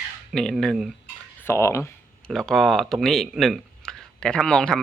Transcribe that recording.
นี่หนึ่งสองแล้วก็ตรงนี้อีกหนึ่งแต่ถ้ามองธรรม